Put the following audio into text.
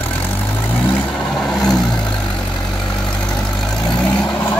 (no speech)